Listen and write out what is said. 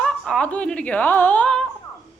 അതും അതിനിടയ്ക്ക്. ആ.